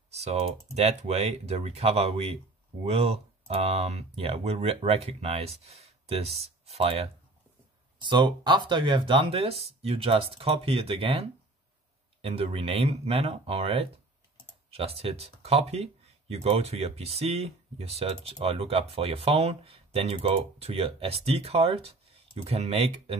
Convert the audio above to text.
So that way the recovery will recognize this file. So after you have done this, you just copy it again in the renamed manner. All right, just hit copy. You go to your PC, you search or look up for your phone, then you go to your SD card. You can make a